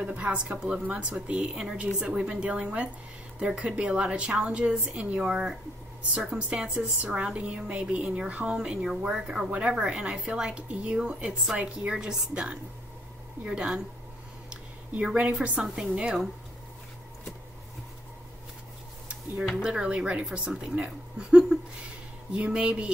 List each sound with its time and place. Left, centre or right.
0.0 s a woman's voice: right
7.0 s a woman's voice: right
8.5 s speech: centre
15.9 s a woman's voice: centre
19.6 s speech: centre